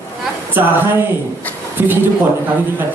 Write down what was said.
จะให้พี่ๆทุกคนนะครับพี่ๆแฟน